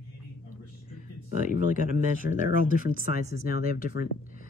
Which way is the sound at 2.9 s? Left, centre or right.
Centre.